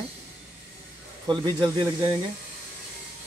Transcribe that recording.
फूल भी जल्दी लग जाएंगे।